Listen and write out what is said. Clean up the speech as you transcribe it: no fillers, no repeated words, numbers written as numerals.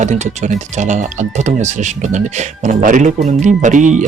సాధించవచ్చు అనేది చాలా అద్భుతమైన విశ్లేషణ ఉంటుందండి. మనం వరిలో కూడా ఉంది, వరి.